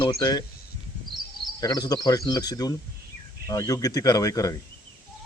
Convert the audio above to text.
होतं आहे, त्याकडे सुद्धा फॉरेस्टने लक्ष देऊन योग्य ती कारवाई करावी.